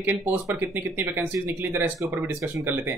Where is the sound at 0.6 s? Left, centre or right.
Right.